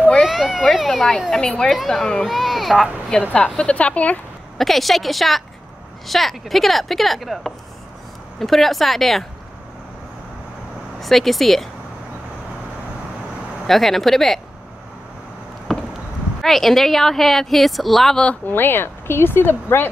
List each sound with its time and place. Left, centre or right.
0.2 s a woman's voice: centre
1.4 s a woman's voice: centre
1.7 s a woman's voice: centre
3.1 s a woman's voice: centre
4.6 s a woman's voice: centre
11.0 s a woman's voice: centre
13.7 s a woman's voice: centre
15.7 s a sound: centre
16.3 s a woman's voice: centre
18.1 s a woman's voice: centre
18.4 s speech: left